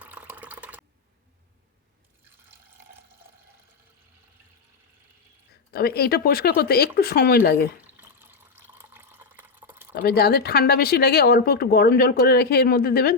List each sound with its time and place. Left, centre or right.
0.0 s water: centre
5.7 s speech: left
7.9 s water: centre
9.9 s speech: left